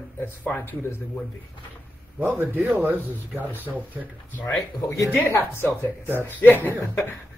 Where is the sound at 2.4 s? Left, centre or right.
Right.